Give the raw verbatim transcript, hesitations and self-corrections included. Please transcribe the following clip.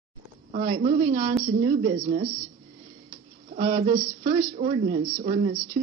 All right, moving on to new business. Uh, this first ordinance, Ordinance two.